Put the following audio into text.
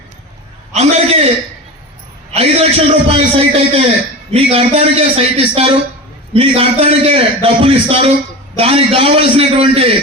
అందరికీ 5 లక్షల రూపాయల సైట్ అయితే మీకు అర్థానికే సైట్ ఇస్తారు, మీకు అర్థానికే డబ్బులు ఇస్తారు. దానికి కావలసినటువంటి.